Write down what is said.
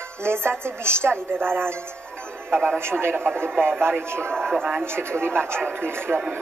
لذت بیشتری ببرند. و براشون غیر قابل باوره که واقعا چطوری بچه ها توی خیابون.